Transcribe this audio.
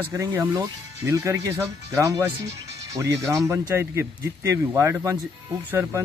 करेंगे हम लोग मिलकर के सब ग्रामवासी और ये ग्राम पंचायत के जितने भी वार्ड पंच, उप सरपंच।